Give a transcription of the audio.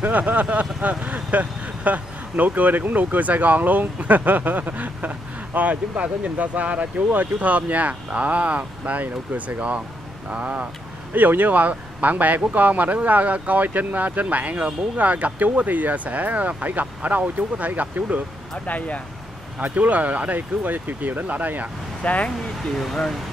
Nụ cười này cũng nụ cười Sài Gòn luôn. Rồi chúng ta sẽ nhìn xa xa ra chú Thơm nha. Đó, đây nụ cười Sài Gòn. Đó. Ví dụ như mà bạn bè của con mà đến coi trên mạng rồi muốn gặp chú thì sẽ phải gặp ở đâu chú có thể gặp chú được? Ở đây à. Chú là ở đây cứ qua chiều chiều đến là ở đây à? Sáng với chiều thôi.